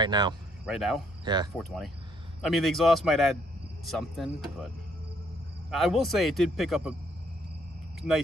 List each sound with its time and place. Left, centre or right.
0.0 s speech: centre
0.7 s speech: centre
1.2 s speech: centre
1.6 s speech: centre
5.7 s speech: centre